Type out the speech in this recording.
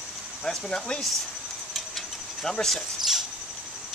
Last but not least, number 6.